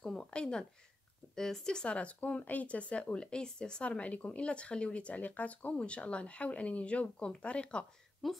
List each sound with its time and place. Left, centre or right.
0.0 s a sound: centre
0.3 s speech: centre
4.0 s speech: left
8.2 s a woman's voice: centre